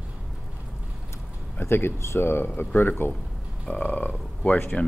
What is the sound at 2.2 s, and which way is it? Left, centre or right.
Speech, left.